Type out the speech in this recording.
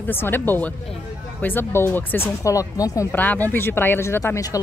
Da senhora é boa. É. Coisa boa, que vocês vão comprar, vão pedir pra ela diretamente.